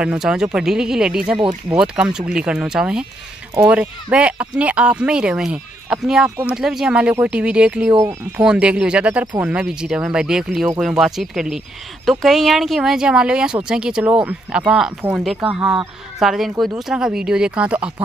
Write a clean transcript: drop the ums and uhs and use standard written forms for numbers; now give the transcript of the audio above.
करना चाहें। जो पढ़ी लिखी लेडीज़ हैं बहुत बहुत कम चुगली करना चाहे हैं और वह अपने आप में ही रहे हैं। अपने आप को मतलब जी हमारे कोई टीवी देख लियो, फ़ोन देख लियो, ज़्यादातर फ़ोन में बिजी रहे भाई, देख लियो कोई बातचीत कर ली। तो कई यानी कि वह जो मान लो यहाँ सोचें कि चलो आप फ़ोन देखा, हाँ सारा दिन कोई दूसरा का वीडियो देखा तो आप।